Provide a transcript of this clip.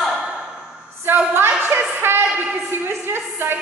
So watch his head because he was just